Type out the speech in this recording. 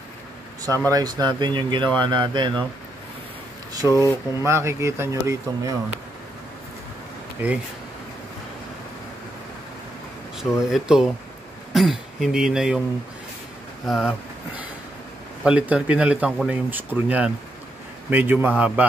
Summarize natin yung ginawa natin, no? So, kung makikita nyo rito ngayon, okay. So, ito, hindi na yung pinalitan ko na yung screw niyan. Medyo mahaba.